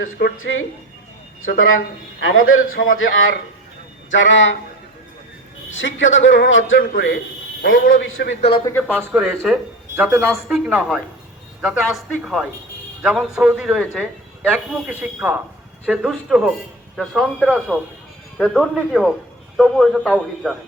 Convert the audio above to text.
শেষ করছি। সুতরাং আমাদের সমাজে আর যারা শিক্ষা গ্রহণ অর্জন করে বড় বড় বিশ্ববিদ্যালয় থেকে পাশ করে এসে যাতে নাস্তিক না হয়, যাতে আস্তিক হয়, যেমন সৌদি রয়েছে একমুখী শিক্ষা, সে দুষ্ট হোক, সে সন্ত্রাস হোক, সে দুর্নীতি হোক, তবুও সে তাওহীদ জানে।